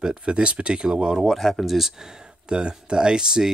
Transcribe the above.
But for this particular welder, what happens is the AC